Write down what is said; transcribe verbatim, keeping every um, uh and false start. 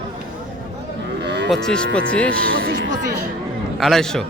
পঁচিশ পঁচিশ। পঁচিশ পঁচিশ। আড়াইশো।